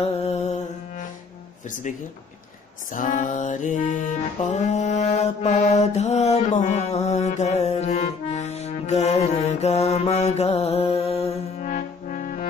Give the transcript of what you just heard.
फिर से देखिए, सा रे पा पा धा मा ग रे ग रे ग म ग।